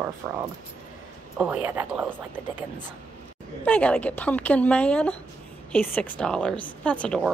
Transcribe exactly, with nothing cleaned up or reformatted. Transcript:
Frog. Oh yeah, that glows like the dickens. I gotta get Pumpkin Man. He's six dollars. That's adorable.